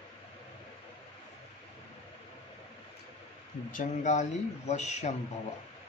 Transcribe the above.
जंगाली वश्यम भव।